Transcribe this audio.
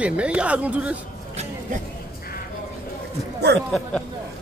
Man, y'all gonna do this? Work.